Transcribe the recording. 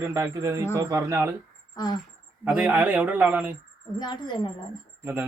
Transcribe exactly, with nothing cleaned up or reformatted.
ഉണ്ടാക്കി തന്നത് ഇപ്പൊ പറഞ്ഞ ആള്? ആ. അത് അയാൾ എവിടെയുള്ള ആളാണ്? നാട്ടിൽ തന്നെ ഉള്ളതാണ്. അതെ.